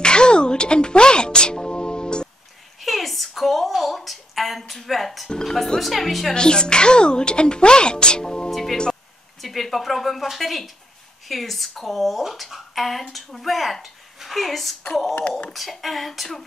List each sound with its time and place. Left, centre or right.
0.0 s music: left
2.8 s a woman's voice: centre
6.3 s a woman's voice: left
8.5 s music: centre
9.4 s speech: centre